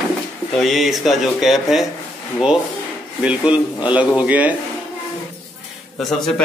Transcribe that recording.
तो ये इसका जो कैप है वो बिल्कुल अलग हो गया है। तो सबसे